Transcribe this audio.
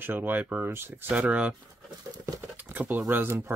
Windshield wipers, etc. A couple of resin parts.